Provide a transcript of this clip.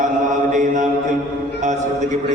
ആത്മാവിന്റെയും നാമത്തിൽ ആശീർവദിക്കപ്പെടുകയും.